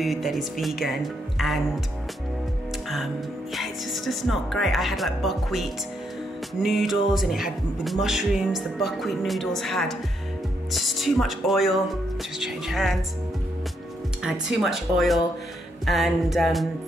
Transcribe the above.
That is vegan, and yeah, it's just not great. I had like buckwheat noodles and it had with mushrooms. The buckwheat noodles had just too much oil. Just change hands. I had too much oil, and